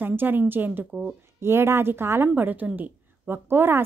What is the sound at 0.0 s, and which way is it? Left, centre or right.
A woman's voice, right.